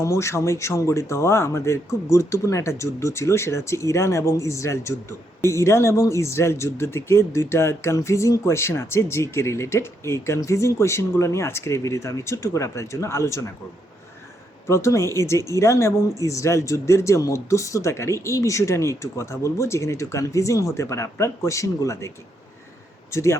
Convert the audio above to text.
সমসাময়িক সংগঠিত হওয়া আমাদের খুব গুরুত্বপূর্ণ একটা যুদ্ধ ছিল, সেটা হচ্ছে ইরান এবং ইসরায়েল যুদ্ধ। এই ইরান এবং ইসরায়েল যুদ্ধ থেকে দুইটা কনফিউজিং কোয়েশ্চেন আছে জিকে রিলেটেড। এই কনফিউজিং কোয়েশ্চেনগুলো নিয়ে আজকের এই ভিডিওতে আমি ছোট্ট করে আপনাদের জন্য আলোচনা করব। প্রথমে এই যে ইরান এবং ইসরায়েল যুদ্ধের যে মধ্যস্থতাকারী, এই বিষয়টা নিয়ে একটু কথা বলবো, যেখানে একটু কনফিউজিং হতে পারে আপনার কোয়েশ্চেনগুলো দেখে। যদি